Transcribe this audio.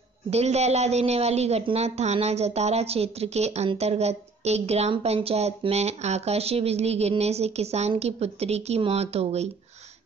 दिल दहला देने वाली घटना थाना जतारा क्षेत्र के अंतर्गत एक ग्राम पंचायत में आकाशीय बिजली गिरने से किसान की पुत्री की मौत हो गई।